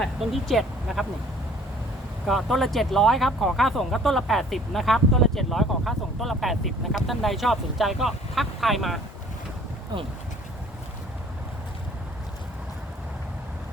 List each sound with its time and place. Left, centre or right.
0.2 s speech: centre
2.2 s speech: centre
9.9 s speech: right